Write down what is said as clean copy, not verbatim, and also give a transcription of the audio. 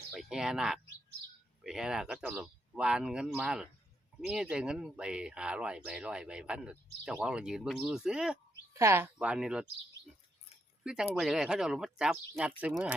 ไปแห่นาค ไปแห่นาคเขาเจ้าละหว่านเงินมาละมีแต่เงินใบ 500 ใบ 100 ใบ 1,000 เจ้าของละยืนเบิ่งอยู่ซื่อ ค่ะ บาดนี้ละคือจั่งว่าจั่งใด เขาเจ้าละมาจับยัดใส่มือให